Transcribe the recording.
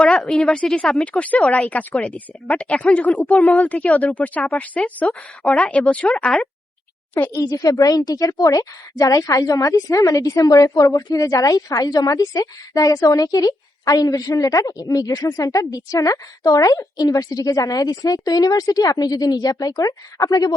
ওরা university submit করছে, ওরা এই কাজ করে দিছে। বাট এখন যখন উপর মহল থেকে ওদের উপর চাপ আসছে, সো ওরা এবছর আর এই যে ফেব্রুয়ারি ইনটেকের পরে যারাই ফাইল জমা দিছে, মানে ডিসেম্বরের পরবর্তীতে যারাই ফাইল জমা দিছে, দেখা গেছে অনেকেরই আর invitation letter immigration centre দিচ্ছে না। তো ওরাই ইউনিভার্সিটিকে জানাই দিচ্ছে। তো ইউনিভার্সিটি আপনি যদি নিজে অ্যাপ্লাই করেন, আপনাকে।